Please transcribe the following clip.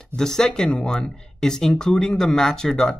The second one is including the matcher.